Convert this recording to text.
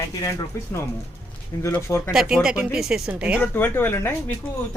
99 rupees నోము. ఇందులో 4 కంటే 13 13 pieces ఉంటాయా? ఇందులో 12 12 ఉన్నాయి మీకు.